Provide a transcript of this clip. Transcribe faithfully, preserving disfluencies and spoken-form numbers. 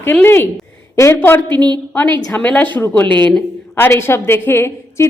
আক্কেল নেই। এরপর তিনি অনেক ঝামেলা শুরু করলেন। আর এসব দেখে।